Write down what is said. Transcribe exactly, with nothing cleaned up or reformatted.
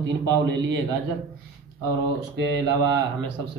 तीन पाव ले लिए गाजर। और उसके अलावा हमें सबसे।